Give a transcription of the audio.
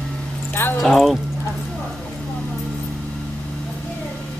Ciao. Ciao.